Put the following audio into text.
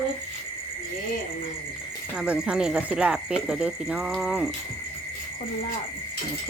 มาเบิ่งทางนี้ก็สิลาบเป็ดก็เด้อพี่น้อง คนลาบ